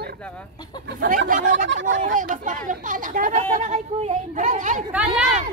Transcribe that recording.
Wait lang ha. Wait lang, huwag kang uuwi. Mas marami pala. Dapat pala kay Kuya. Ay, Kaya!